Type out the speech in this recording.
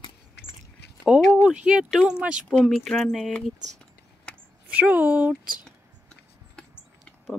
Oh, here too much pomegranate fruit.